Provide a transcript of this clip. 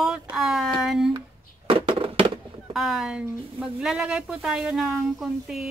And maglalagay po tayo ng konti.